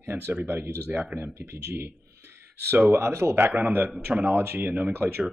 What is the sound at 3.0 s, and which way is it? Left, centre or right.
Speech, right.